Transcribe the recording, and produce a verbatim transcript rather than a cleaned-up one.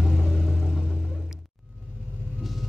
(no speech)